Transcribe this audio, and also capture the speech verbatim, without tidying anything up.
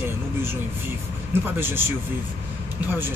Nou bezwen viv. Nou pa bezwen siviv. Nou pa bezwen.